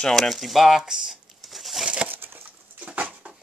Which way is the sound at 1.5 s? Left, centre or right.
Centre.